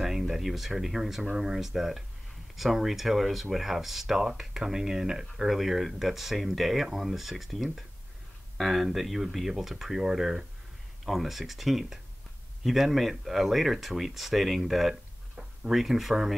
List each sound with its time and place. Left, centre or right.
0.0 s speech: centre